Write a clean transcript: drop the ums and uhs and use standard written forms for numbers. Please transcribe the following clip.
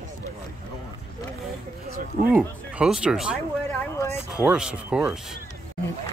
Ooh, posters. I would. Of course, of course.